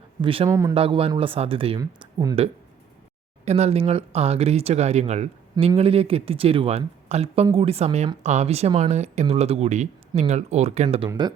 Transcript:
വിഷമമുണ്ടാകുവാനുള്ള സാധ്യതയും ഉണ്ട്. എന്നാൽ നിങ്ങൾ ആഗ്രഹിച്ച കാര്യങ്ങൾ നിങ്ങളിലേക്ക് എത്തിച്ചേരുവാൻ അല്പം കൂടി സമയം ആവശ്യമാണ് എന്നുള്ളതുകൂടി നിങ്ങൾ ഓർക്കേണ്ടതുണ്ട്.